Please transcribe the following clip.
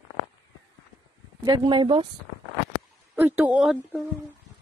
Gagmay, boss. Uy, tuod na.